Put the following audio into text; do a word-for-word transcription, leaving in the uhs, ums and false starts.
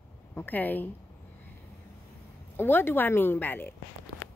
Okay? What do I mean by that?